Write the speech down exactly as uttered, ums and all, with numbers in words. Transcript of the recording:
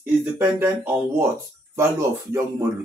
Is dependent on what? Value of Young modulus.